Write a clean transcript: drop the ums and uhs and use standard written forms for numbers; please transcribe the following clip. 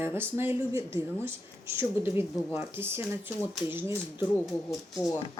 Вас, мої любі, дивимось, що буде відбуватися на цьому тижні з 2 по